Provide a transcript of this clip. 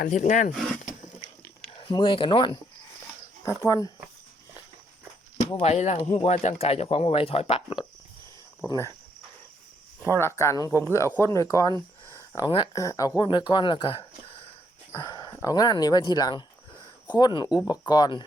เฮ็ดงาน เมื่อยก็นอน พักผ่อน บ่ไหวแล้ว ฮู้ว่าร่างกายเจ้าของบ่ไหว ถอยปั๊บโลด ผมนะ เพราะหลักการของผมคือเอาคนไว้ก่อน เอาคนไว้ก่อน แล้วก็เอางานนี่ไว้ทีหลัง คน อุปกรณ์